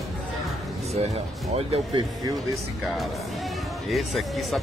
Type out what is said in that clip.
Serra, olha o perfil desse cara. Esse aqui sabe.